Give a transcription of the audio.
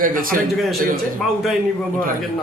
আরেক জায়গায় এসে গেছে বা উঠায়নি বা আগের।